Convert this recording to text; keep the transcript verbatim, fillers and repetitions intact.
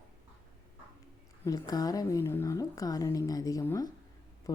உங்களுக்கு காரம் வேணும்னாலும் காரம் நீங்கள் அதிகமாக.